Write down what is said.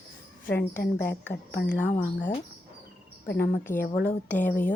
Front and back cut பண்ணலாம் வாங்க. இப்போ நமக்கு எவ்வளவு தேவையோ.